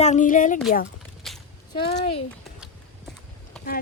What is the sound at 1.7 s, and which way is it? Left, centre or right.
Speech, centre.